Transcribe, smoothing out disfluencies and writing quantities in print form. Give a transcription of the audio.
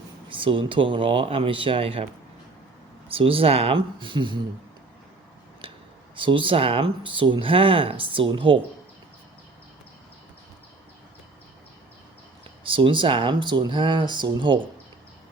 ศูนย์ถ่วงล้ออ่ะไม่ใช่ครับ 03 03 05 06 03 05 06